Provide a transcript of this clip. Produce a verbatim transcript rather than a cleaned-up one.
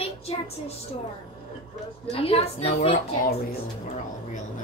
Fake Jackson store. I passed the No, we're all fake Jackson real. We're all real.